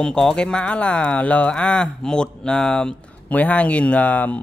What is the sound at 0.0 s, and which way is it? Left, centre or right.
Speech, centre.